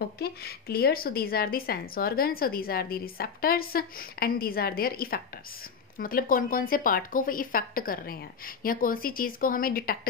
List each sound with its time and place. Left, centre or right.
0.2 s speech: left